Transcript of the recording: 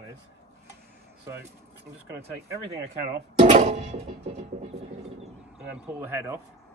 So I'm just going to take everything I can off and then pull the head off.